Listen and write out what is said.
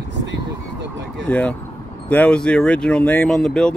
Steamers and stuff like that. Yeah. That was the original name on the building?